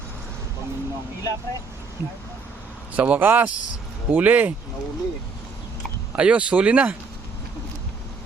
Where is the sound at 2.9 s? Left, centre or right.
Right.